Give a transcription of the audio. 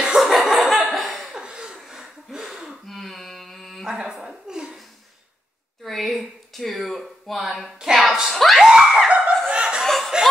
I have one. 3, 2, 1, couch.